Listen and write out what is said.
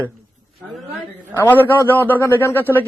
আমাদের কাছে যাওয়ার দরকার নেই, এখানকার ছেলে।